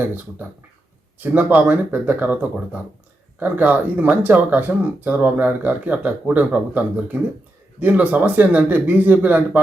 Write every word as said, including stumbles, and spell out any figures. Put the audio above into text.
వినియోగించుకుంటారు. చిన్న పామైని పెద్ద కర్రతో కొడతారు. కనుక ఇది మంచి అవకాశం చంద్రబాబు నాయుడు గారికి, అట్లా కూటమి ప్రభుత్వానికి దొరికింది. దీనిలో సమస్య ఏంటంటే బీజేపీ లాంటి పార్టీ.